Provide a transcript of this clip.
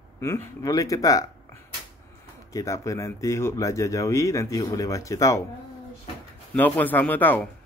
Boleh ke tak? Okey, tak apa, nanti Hud belajar Jawi, nanti Hud boleh baca tau. No pun sama tau.